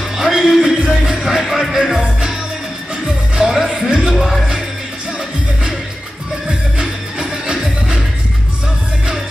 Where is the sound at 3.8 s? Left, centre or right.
Centre.